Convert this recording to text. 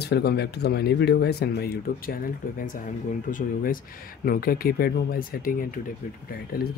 Welcome back to my new video guys and my YouTube channel. Today friends, I am going to show you guys Nokia keypad mobile setting, and today video title is